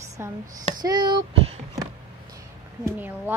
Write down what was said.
Some soup. I need a lot.